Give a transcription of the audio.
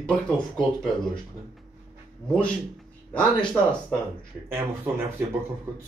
Бръкнал в окото преди да дойдеш тук. Може неща да станат, човек. Е, ама що някой ти е бръкнал в окото?